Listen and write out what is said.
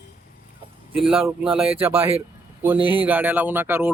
जिल्हा रुग्णालयाच्या बाहेर कोणीही गाड्या लावू नका रोड.